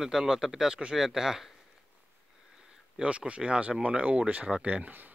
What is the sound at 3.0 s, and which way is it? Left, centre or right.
Speech, right.